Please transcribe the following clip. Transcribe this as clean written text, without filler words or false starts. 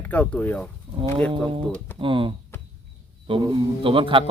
9ตัวเดียว โอ้ เรียกสองตัว เออตัวมันคัก